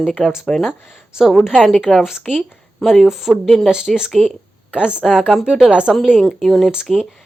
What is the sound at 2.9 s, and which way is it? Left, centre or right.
Speech, centre.